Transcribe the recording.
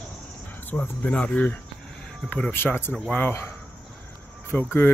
So I haven't been out here and put up shots in a while. Felt good.